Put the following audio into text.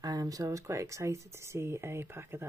So I was quite excited to see a pack of that.